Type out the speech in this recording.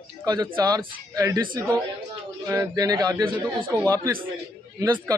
का जो charge LDC को देने का आदेश है तो उसको वापस निरस्त कर।